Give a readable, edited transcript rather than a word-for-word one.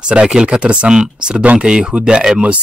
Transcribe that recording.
Saraakiil ka tirsan sirdoonka Yahuudda ee.